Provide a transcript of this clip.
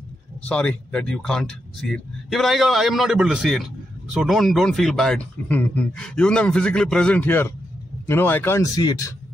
Sorry that you can't see it. Even I am not able to see it. So don't feel bad. Even though I'm physically present here, you know, I can't see it.